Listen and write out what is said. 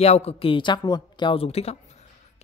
Keo cực kỳ chắc luôn, keo dùng thích lắm.